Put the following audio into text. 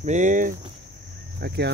Miren, aquí.